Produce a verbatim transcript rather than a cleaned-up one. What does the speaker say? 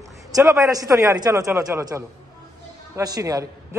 चलो भाई रशी तो नहीं आ रही, चलो चलो चलो चलो, रशी नहीं आ रही।